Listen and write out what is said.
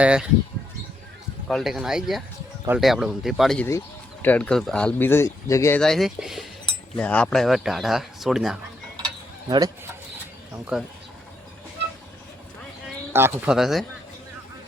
કલટી કન આવી ગયા. કલટી આપણે ઊંધી પાડી દીધી. ટેડ હાલ બીજી જગ્યાએ જાય છે, એટલે આપણે હવે ટાઢા છોડી નાખો. નડે આમ આખું ફરે છે.